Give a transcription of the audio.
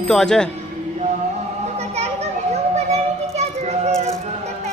तो आ जाए।